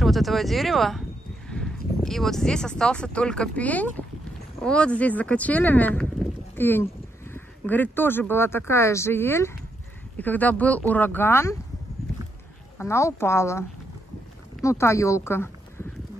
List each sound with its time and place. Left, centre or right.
0.0 s speech: centre
12.7 s speech: centre